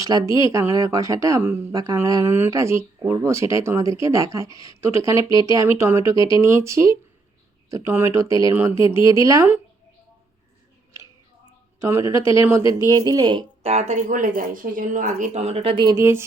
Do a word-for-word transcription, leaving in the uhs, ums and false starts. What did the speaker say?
মশলা দিয়ে কাঁকড়ার কষাটা বা কাঁকড়া রান্নাটা যে করবো সেটাই তোমাদেরকে দেখায়। তো এখানে প্লেটে আমি টমেটো কেটে নিয়েছি, তো টমেটো তেলের মধ্যে দিয়ে দিলাম। টমেটোটা তেলের মধ্যে দিয়ে দিলে তাড়াতাড়ি গলে যায়, সেই জন্য আগে টমেটোটা দিয়ে দিয়েছি।